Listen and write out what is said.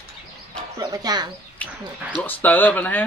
ជ្រក់បចា ជ្រក់ស្ទើប៉ុណ្ណា។